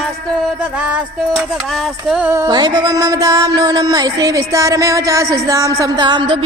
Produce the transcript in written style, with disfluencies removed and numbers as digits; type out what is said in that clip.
తదాస్తు తదాస్తు. వైభవం మమతాం నూనం మయి శ్రీ విస్తారమేవ చ సుస్తాం సమతాం.